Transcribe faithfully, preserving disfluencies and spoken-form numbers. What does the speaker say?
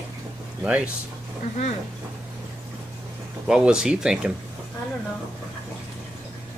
Nice. Mm-hmm. What was he thinking? I don't know.